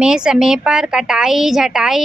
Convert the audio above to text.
समय पर कटाई छटाई।